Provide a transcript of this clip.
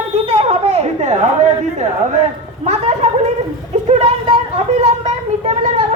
দিতে হবে। দিতে হবে, দিতে হবে। মাদ্রাসাগুলির স্টুডেন্টদের অবিলম্বে মিড ডে মিলের।